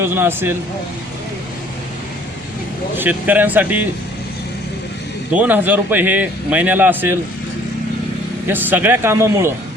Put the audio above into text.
योजना असेल, शेतकऱ्यांसाठी 2000 रुपये हे महिन्याला असेल, या सगळ्या कामामुळं.